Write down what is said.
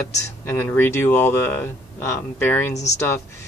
And then redo all the bearings and stuff.